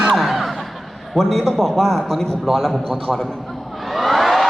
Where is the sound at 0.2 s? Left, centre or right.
Centre.